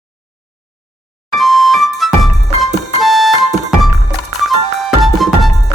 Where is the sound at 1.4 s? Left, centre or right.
Centre.